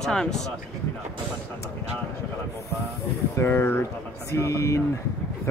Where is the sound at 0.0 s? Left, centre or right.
Centre.